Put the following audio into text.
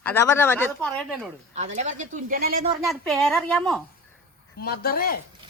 അതാ പറഞ്ഞ മറ്റേ അത് പറയട്ടെ എന്നോട്. അതല്ലേ പറഞ്ഞ തുഞ്ചനലേന്ന് പറഞ്ഞ അത് പേരറിയാമോ? മദറേ.